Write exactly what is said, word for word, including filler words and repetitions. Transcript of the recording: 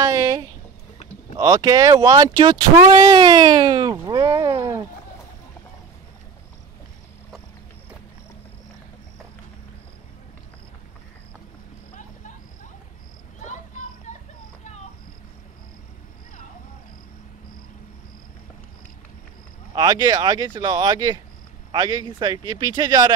Okay, one two three. आगे आगे चलाओ, आगे आगे की साइड। ये पीछे जा रहा है।